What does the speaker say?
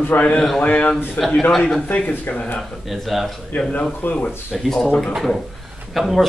Right in and lands that you don't even think is going to happen. Exactly. You have no clue what's But he's totally ultimately. control. A couple more.